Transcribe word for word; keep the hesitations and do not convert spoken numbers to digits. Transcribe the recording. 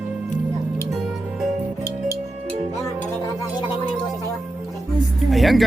Kaya nga, ilagay ko lang sa, ilagay mo na yung dose sa'yo. Kasi Ayan.